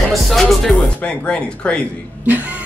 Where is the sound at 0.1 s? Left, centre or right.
Centre.